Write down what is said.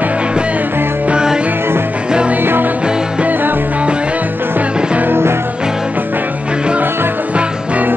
In my ear, tell the only thing that I wanna hear, 'cause that's true. You're gonna like a lot.